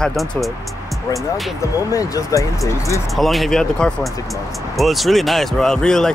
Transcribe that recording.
Had done to it? Right now, at the moment, just the intake. How long have you had the car for? 6 months. Well, it's really nice, bro. I really like